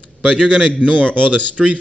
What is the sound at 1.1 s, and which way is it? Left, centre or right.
Speech, right.